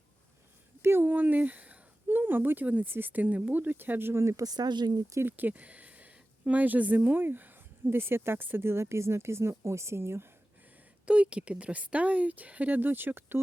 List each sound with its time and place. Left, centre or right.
0.8 s speech: right
1.0 s speech: right
4.4 s speech: right
5.2 s speech: right
11.0 s speech: centre